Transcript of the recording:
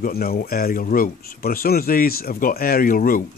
Got no aerial roots. But as soon as these have got aerial roots,